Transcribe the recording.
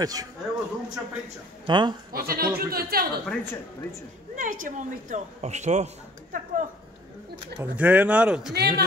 Evo Dumča priča. A? On se ne očutuje ceo dan. Priče, priče. Nećemo mi to. A što? Tako. Pa gde je narod? Nema.